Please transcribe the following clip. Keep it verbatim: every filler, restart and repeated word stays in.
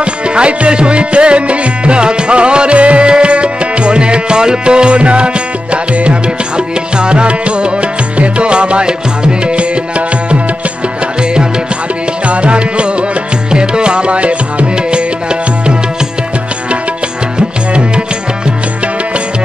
খাইতে শুইতে নিদ্রা ঘরে মনে কল্পনা, যারে আমি ভাবি সারাক্ষণ সে তো আমায় ভাবে না, যারে আমি ভাবি সারাক্ষণ সে তো আমায় ভাবে না।